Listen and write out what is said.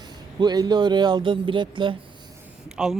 Bu 50 euroya aldığın biletle Almanya.